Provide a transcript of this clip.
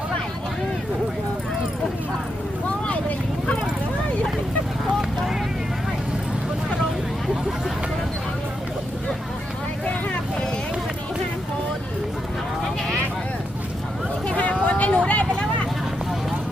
แค่ห้าแผงพอดีห้าคน แค่ห้าคนไอ้หนูได้ไปแล้วอะ